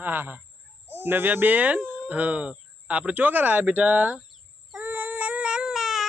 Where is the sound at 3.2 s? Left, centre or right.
Right.